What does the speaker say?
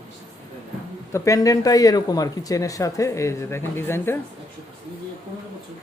তো পেন্ডেন্টটাই এরকম আর কি চেনের সাথে। এই যে দেখেন ডিজাইনটা।